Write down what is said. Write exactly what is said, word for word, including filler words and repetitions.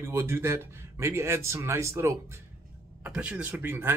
We'll do that. Maybe add some nice little, I bet you this would be nice.